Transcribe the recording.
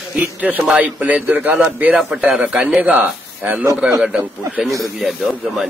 It's my pleasure का ना बेरा पटा रकाने का। हेलो का ढंग पूछे नहीं, कर लिया जमाने।